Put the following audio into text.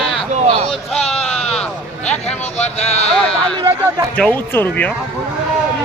1400 એક હેમો. 1400 રૂપિયા.